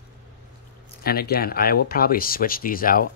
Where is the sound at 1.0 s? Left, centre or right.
Left.